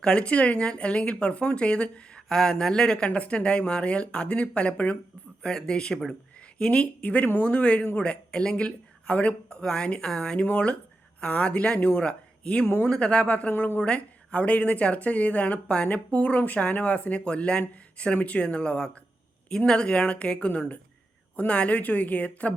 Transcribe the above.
കളിച്ചു കഴിഞ്ഞാൽ അല്ലെങ്കിൽ പെർഫോം ചെയ്ത് നല്ലൊരു കണ്ടസ്റ്റന്റായി മാറിയാൽ അതിന് പലപ്പോഴും ദേഷ്യപ്പെടും. ഇനി ഇവർ മൂന്ന് പേരും കൂടെ, അല്ലെങ്കിൽ അവർ അനുമോള്, ആദില, നൂറ, ഈ മൂന്ന് കഥാപാത്രങ്ങളും കൂടെ അവിടെ ഇരുന്ന് ചർച്ച ചെയ്തതാണ് മനഃപൂർവ്വം ഷാനവാസിനെ കൊല്ലാൻ ശ്രമിച്ചു എന്നുള്ള വാക്ക്. ഇന്നത് കേൾക്കുന്നുണ്ട്. ഒന്ന് ആലോചിച്ച് നോക്കിയേ, എത്ര.